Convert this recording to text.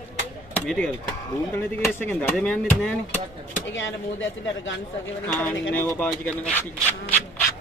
මේ ටික බූන්ටල නැති කේස් එකෙන් දඩේම යන්නෙත් නෑනේ. ඒ කියන්නේ අර මූද ඇතුලේ අර ගන්ස් වගේ වලින් කරන එක නේ. නෑ, ඔය පාවිච්චි කරන කට්ටිය.